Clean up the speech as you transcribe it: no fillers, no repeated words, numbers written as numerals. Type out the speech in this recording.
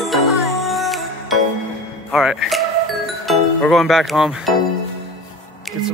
All right, we're going back home. Get some.